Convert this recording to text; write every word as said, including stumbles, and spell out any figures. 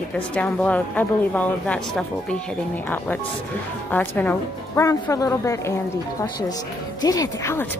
This down below. I believe all of that stuff will be hitting the outlets. Uh, it's been around for a little bit, and the plushes did hit the outlets.